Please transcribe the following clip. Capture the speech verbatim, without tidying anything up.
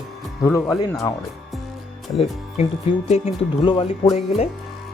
ধুলোবালি না ওড়ে। তাহলে কিন্তু পিউতে কিন্তু ধুলোবালি পড়ে গেলে।